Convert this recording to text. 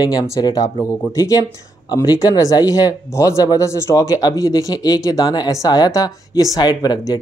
देंगे हमसे रेट आप लोगों को, ठीक है। अमेरिकन रज़ाई है, बहुत ज़बरदस्त स्टॉक है। अभी ये देखें, एक ये दाना ऐसा आया था, ये साइड पर रख दिया।